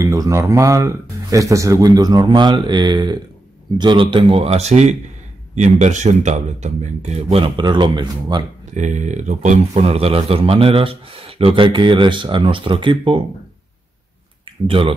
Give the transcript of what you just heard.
Windows normal. Este es el Windows normal, yo lo tengo así y en versión tablet también, que bueno, pero es lo mismo, ¿vale? Lo podemos poner de las dos maneras. Lo que hay que ir es a nuestro equipo. Yo lo